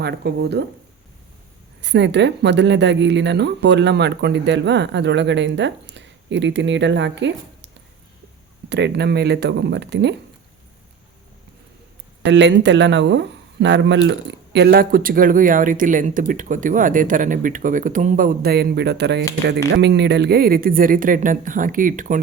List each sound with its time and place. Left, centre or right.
0.0 s speech: right
1.8 s speech: right
8.7 s speech: right
12.2 s speech: right